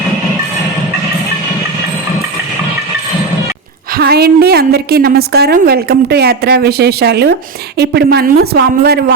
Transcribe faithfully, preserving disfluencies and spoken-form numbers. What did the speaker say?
Hi అండి, అందరికీ నమస్కారం. Welcome to యాత్రా విశేషాలు. ఇప్పుడు మనము స్వామివారి.